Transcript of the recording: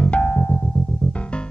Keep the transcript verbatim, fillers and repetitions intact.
(no speech)